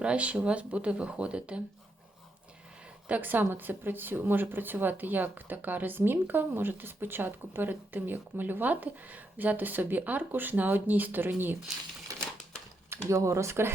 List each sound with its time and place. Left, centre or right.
0.0 s speech: centre
3.1 s speech: right
12.1 s typewriter: right
12.9 s speech: right